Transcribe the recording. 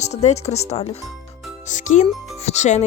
109 кристалів. Скін вчений.